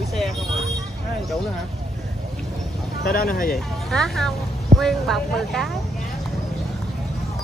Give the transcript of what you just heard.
Xe không à? Chủ nữa hả? Cái đó nữa hay gì? Hả không, nguyên bọc 10 cái.